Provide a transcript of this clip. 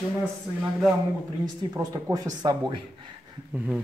У нас иногда могут принести просто кофе с собой. Угу.